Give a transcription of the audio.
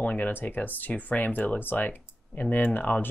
Only going to take us 2 frames, it looks like. And then I'll